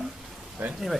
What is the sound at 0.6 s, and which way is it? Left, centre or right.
Speech, right.